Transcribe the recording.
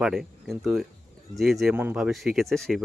পারে, কিন্তু যে যেমনভাবে শিখেছে সেই।